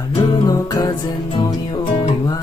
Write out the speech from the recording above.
春の風の匂いは。